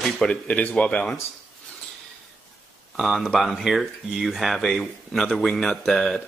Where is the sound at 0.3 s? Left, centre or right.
Centre.